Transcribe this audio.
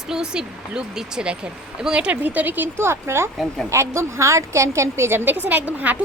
Exclusive look দিচ্ছে দেখেন। এবং এটার ভিতরে কিন্তু আপনারা একদম hard can can পেয়ে যাবেন। দেখেছেন একদম হাঁটু।